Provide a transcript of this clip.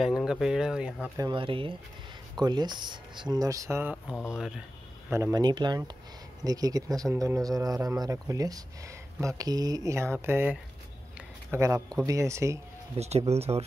बैंगन का पेड़ है और यहाँ पे हमारे ये कोलियस सुंदर सा और हमारा मनी प्लांट देखिए कितना सुंदर नज़र आ रहा है हमारा कोलियस। बाकी यहाँ पे अगर आपको भी ऐसे ही वेजिटेबल्स और।